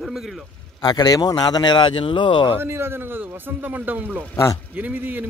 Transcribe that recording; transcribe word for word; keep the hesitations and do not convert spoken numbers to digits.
ధర్మగిరిలో. అక్కడేమో నాదనీరాజంలో, నాదనీరాజనం కాదు, వసంత మండపంలో ఎనిమిది.